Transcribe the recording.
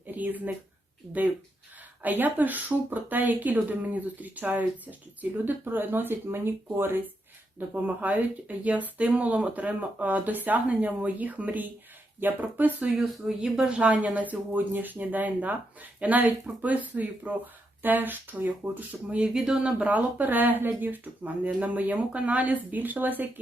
Різних див. А я пишу про те, які люди мені зустрічаються, що ці люди приносять мені користь, допомагають, є стимулом досягнення моїх мрій. Я прописую свої бажання на сьогоднішній день. Да? Я навіть прописую про те, що я хочу, щоб моє відео набрало переглядів, щоб в мене на моєму каналі збільшилася.